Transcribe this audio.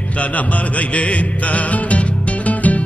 Tan amarga y lenta.